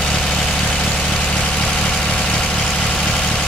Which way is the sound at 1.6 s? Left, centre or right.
Centre.